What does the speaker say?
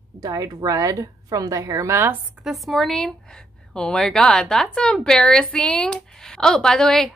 Dyed red from the hair mask this morning. Oh my god, that's embarrassing. Oh, by the way,